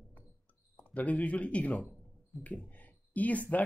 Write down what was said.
That is usually ignored. Okay, is that